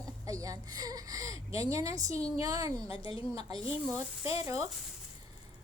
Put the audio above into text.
Ayan. Ganyan ang senior, madaling makalimot, pero